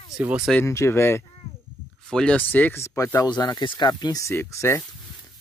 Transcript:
Se você não tiver folhas secas, pode estar usando aquele capim seco, certo?